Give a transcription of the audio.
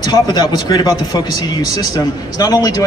Top of that, what's great about the FocusEDU system is not only do